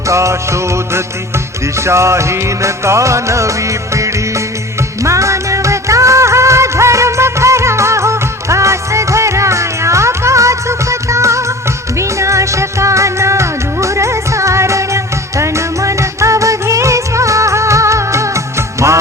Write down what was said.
का शोधती दिशाहीन का नवी पिढी. मानवता हा धर्म खरा हो, कास धराया का चुकता? विनाशकांना दूर सारण्या तन मन अवघे स्वाहा.